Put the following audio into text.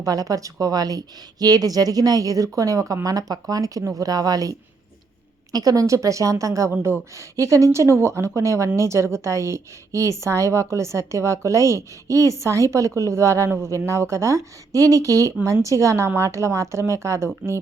బలపరుచుకోవాలి. ఏది జరిగినా ఎదుర్కొనే ఒక మన పక్వానికి నువ్వు రావాలి. ఇక నుంచి ప్రశాంతంగా ఉండు. ఇక నుంచి నువ్వు అనుకునేవన్నీ జరుగుతాయి. ఈ సాయివాకులు సత్యవాకులై ఈ సాయి పలుకుల ద్వారా నువ్వు విన్నావు కదా. దీనికి మంచిగా నా మాటలు మాత్రమే కాదు, నీ